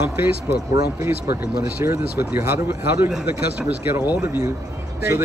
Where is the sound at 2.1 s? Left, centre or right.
Right.